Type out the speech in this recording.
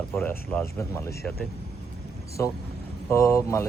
তারপরে আসলে আসবেন মালয়েশিয়াতে। সো।